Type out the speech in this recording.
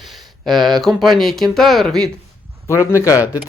Компанії Кентавр від виробника.